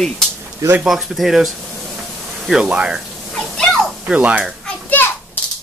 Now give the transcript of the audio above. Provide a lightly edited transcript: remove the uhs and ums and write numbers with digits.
Do you like boxed potatoes? You're a liar. I do. You're a liar. I do.